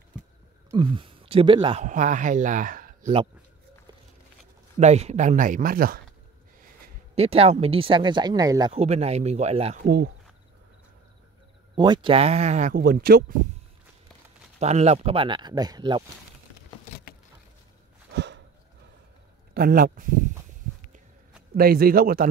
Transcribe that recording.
Chưa biết là hoa hay là lộc. Đây, đang nảy mắt rồi. Tiếp theo mình đi sang cái rãnh này là khu bên này mình gọi là khu, ôi cha, khu vườn trúc. Toàn lộc các bạn ạ. Đây, lộc. Toàn lộc. Đây dưới gốc là toàn.